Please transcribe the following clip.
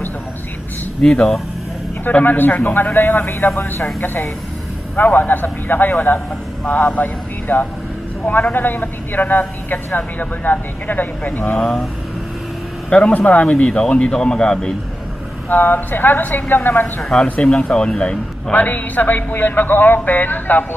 Gusto mong seats. Dito? Pag Dito naman sir, mismo. Kung ano lang yung available sir, kasi bawa, nasa pila kayo, wala, mahaba yung pila. So kung ano na lang yung matitira na tickets na available natin, yun na lang yung pwede nyo. Ah. Pero mas marami dito kung dito ka mag-avail. Halos same lang naman sir. Halos same lang sa online. Bali, sabay po yan mag-open, tapos